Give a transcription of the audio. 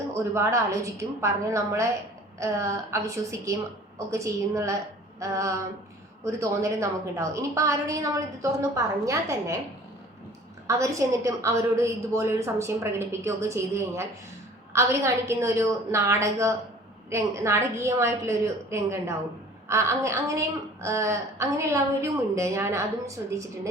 ഒരുപാട് ആലോചിക്കും, പറഞ്ഞാൽ നമ്മളെ അവിശ്വസിക്കുകയും ഒക്കെ ചെയ്യുന്നുള്ള ഒരു തോന്നലും നമുക്കുണ്ടാവും. ഇനിയിപ്പോൾ ആരോടെങ്കിലും നമ്മളിത് തുറന്ന് പറഞ്ഞാൽ തന്നെ അവർ ചെന്നിട്ടും അവരോട് ഇതുപോലൊരു സംശയം പ്രകടിപ്പിക്കുകയൊക്കെ ചെയ്തു കഴിഞ്ഞാൽ അവർ കാണിക്കുന്ന ഒരു നാടകീയമായിട്ടുള്ളൊരു രംഗം ഉണ്ടാവും. അങ്ങനെയുള്ളവരുമുണ്ട്. ഞാൻ അതും ശ്രദ്ധിച്ചിട്ടുണ്ട്.